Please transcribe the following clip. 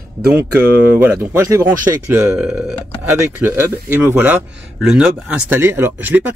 Donc voilà, donc moi je l'ai branché avec le hub et me voilà le knob installé. Alors je l'ai pas.